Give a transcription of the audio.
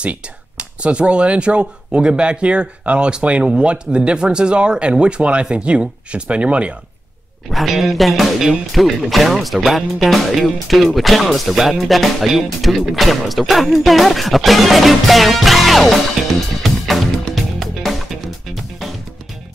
Seat. So let's roll that intro. We'll get back here and I'll explain what the differences are and which one I think you should spend your money on. Riding Dad YouTube channel, it's the Riding Dad YouTube channel, it's the Riding Dad YouTube channel, it's the Riding Dad.